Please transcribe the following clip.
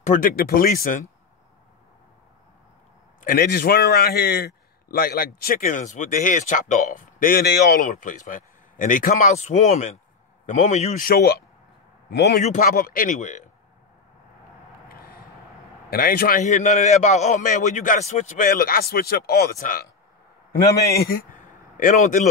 Predictive policing. And they just run around here like chickens with their heads chopped off. They all over the place, man. And they come out swarming the moment you show up. The moment you pop up anywhere. And I ain't trying to hear none of that about, oh, man, well, you got to switch, man. Look, I switch up all the time. You know what I mean? It don't, look.